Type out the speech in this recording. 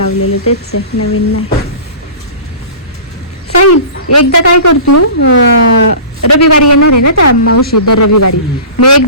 लावलेले तेच आहे, नवीन नाही. साहिल, एकदा काय करतो, रविवारी येणार आहे ना त्या मावशी, दर रविवारी मी एक.